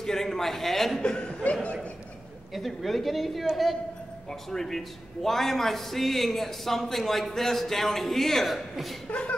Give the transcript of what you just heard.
Getting to my head? Is it really getting into your head? Watch the repeats. Why am I seeing something like this down here?